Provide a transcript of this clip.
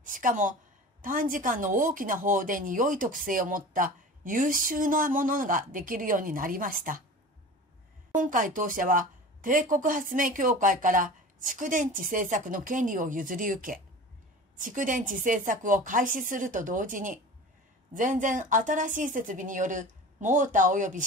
しかも短時間の大きな放電に良い特性を持った優秀なものができるようになりました。今回当社は帝国発明協会から蓄電池製作の権利を譲り受け、蓄電池製作を開始すると同時に、全然新しい設備によるモーター及び